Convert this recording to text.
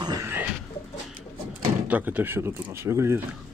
Так это все тут у нас выглядит.